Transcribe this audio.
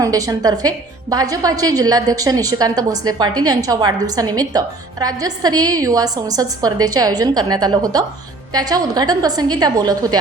फाउंडेशनतर्फे भाजपाचे जिल्हाध्यक्ष निशिकांत भोसले पाटील यांच्या वाढदिवसानिमित्त राज्यस्तरीय युवा संसद स्पर्धेचे आयोजन करण्यात आलं होतं. त्याच्या उद्घाटन प्रसंगी त्या बोलत होत्या.